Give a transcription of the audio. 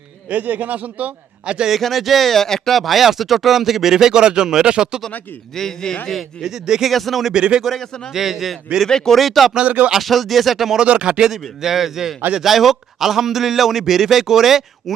এই যে এখানে আসুন তো। আচ্ছা, এখানে যে একটা ভাই আসছে চট্টগ্রাম থেকে ভেরিফাই করার জন্য, এটা সত্য তো নাকি? জি জি জি। এই যে দেখে গেছে না, উনি ভেরিফাই করে গেছে না? জি জি। ভেরিফাই করেই তো আপনাদেরকে আশ্বাস দিয়েছে একটা মরদেহ খাটিয়ে দিবে। জি জি। আচ্ছা, যাই হোক, আলহামদুলিল্লাহ উনি ভেরিফাই করে।